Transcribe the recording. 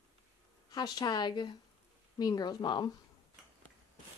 Hashtag Mean Girls Mom.